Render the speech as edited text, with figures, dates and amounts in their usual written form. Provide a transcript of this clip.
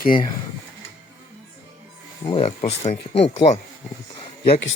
Ну як простенькі. Ну, клас. Якість.